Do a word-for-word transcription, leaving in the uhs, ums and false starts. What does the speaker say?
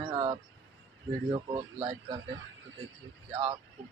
आप वीडियो को लाइक कर दें। तो देखिए क्या।